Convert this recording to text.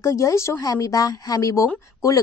Cơ giới số 23, 24 của lực.